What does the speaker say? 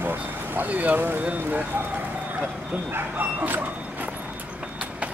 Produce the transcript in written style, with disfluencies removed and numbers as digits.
Olsun. 빨리 yardım edelim de.